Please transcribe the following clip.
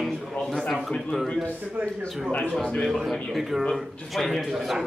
Nothing compared to the bigger charities.